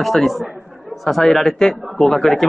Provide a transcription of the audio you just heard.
人に支えられて合格でき。